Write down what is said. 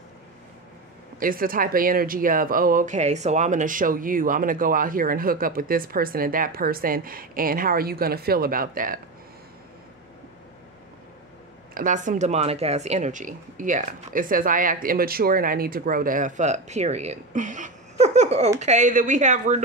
It's the type of energy of, oh, okay, so I'm going to show you. I'm going to go out here and hook up with this person and that person. And how are you going to feel about that? That's some demonic ass energy. Yeah. It says I act immature and I need to grow the F up, period. Okay, then we have